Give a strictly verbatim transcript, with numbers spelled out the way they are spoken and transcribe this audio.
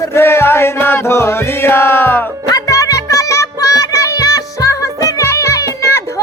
রে আয়না ধরিয়া। আদরে গলে পরাইয়া সহজ রে আয়না।